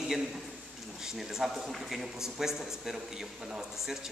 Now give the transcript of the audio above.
Yin xinelesaj pe jun pequeño presupuesto, espero que yojb'an abastecer.